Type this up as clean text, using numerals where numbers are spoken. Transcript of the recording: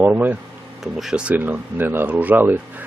Норми, тому що сильно не нагружали.